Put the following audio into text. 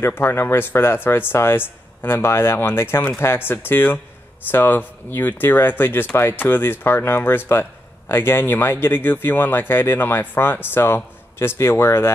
Part numbers for that thread size and then buy that one. They come in packs of two, so you would theoretically just buy two of these part numbers, but again, you might get a goofy one like I did on my front, so just be aware of that.